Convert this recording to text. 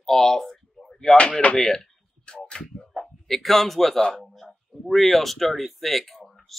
off, got rid of it. It comes with a real sturdy, thick